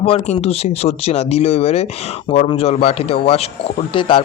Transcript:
কিন্তু শেষ হচ্ছে না। দিল এবারে গরম জল বাটিতে ওয়াশ করতে। তার।